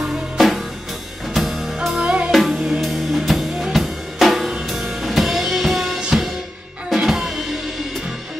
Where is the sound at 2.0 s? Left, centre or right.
Right.